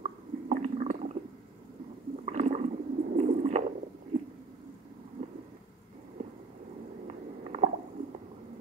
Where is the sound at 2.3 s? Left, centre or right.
Right.